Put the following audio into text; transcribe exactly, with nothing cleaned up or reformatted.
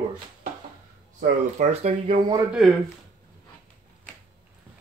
So the first thing you're gonna wanna do